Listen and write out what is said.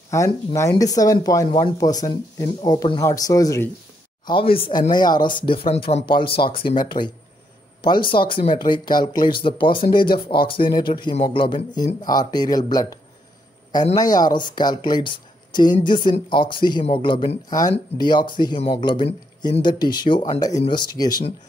and 97.1% in open heart surgery. How is NIRS different from pulse oximetry? Pulse oximetry calculates the percentage of oxygenated hemoglobin in arterial blood. NIRS calculates changes in oxyhemoglobin and deoxyhemoglobin in the tissue under investigation.